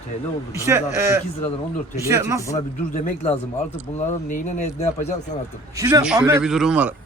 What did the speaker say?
TL oldu. İşte, 8 liradan 14 TL'ye çıktı. işte nasıl- Buna bir dur demek lazım. Artık bunların neyine ne yapacaksan artık. Şimdi Şöyle Ahmet bir durum var.